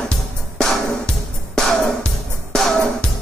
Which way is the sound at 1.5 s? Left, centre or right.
Centre.